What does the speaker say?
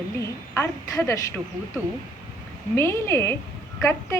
ಅರ್ಧದಷ್ಟು ಹೂತು ಮೇಲೆ ಕತ್ತೆ.